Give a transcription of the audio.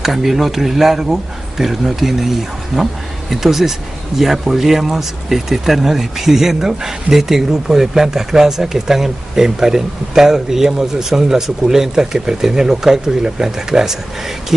Cambio el otro es largo, pero no tiene hijos, ¿no? Entonces ya podríamos estarnos despidiendo de este grupo de plantas crasas que están emparentados, diríamos, son las suculentas que pertenecen a los cactus y las plantas crasas.